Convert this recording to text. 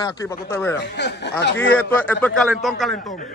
Aquí para que ustedes vean. Aquí esto es calentón, calentón.